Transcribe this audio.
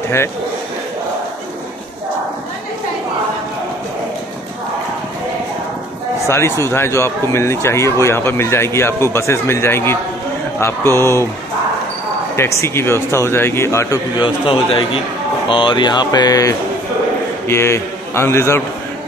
है। सारी सुविधाएं जो आपको मिलनी चाहिए वो यहाँ पर मिल जाएंगी। आपको बसेस मिल जाएंगी, आपको टैक्सी की व्यवस्था हो जाएगी, ऑटो की व्यवस्था हो जाएगी। और यहाँ पे ये अनरिजर्व्ड।